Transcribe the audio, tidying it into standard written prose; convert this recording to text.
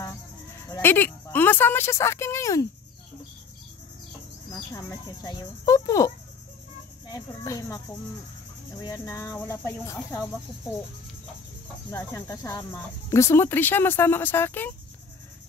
Wala Eh di, masama siya sa akin ngayon. Masama siya sa'yo. Opo. May problema kung wala na, wala pa yung asawa ko po. Wala siyang kasama. Gusto mo, Trisha, masama ka sa akin?